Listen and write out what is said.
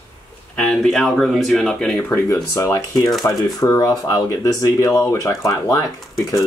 And the algorithms you end up getting are pretty good. So like here, if I do Fruehauf, I'll get this ZBLL, which I quite like because